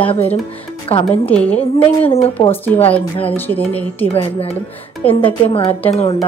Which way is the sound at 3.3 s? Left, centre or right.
Centre.